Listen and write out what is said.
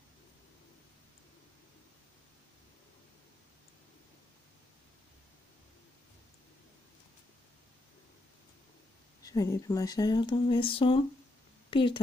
Şöyle ipimi aşağıya aldım ve son bir